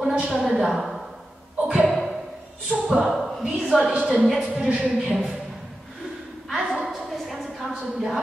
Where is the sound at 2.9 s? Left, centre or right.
Centre.